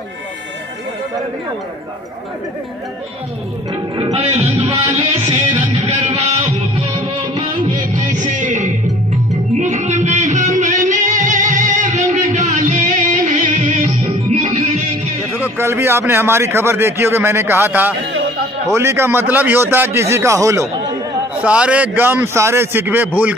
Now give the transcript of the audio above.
अरे रंग वाले से रंग करवाओ तो वो मांगे पैसे, मुफ्त में हमने रंग डाले हैं मुखड़े के। दर्शकों, कल भी आपने हमारी खबर देखी होगी, मैंने कहा था होली का मतलब ही होता है किसी का होलो, सारे गम सारे शिकवे भूल।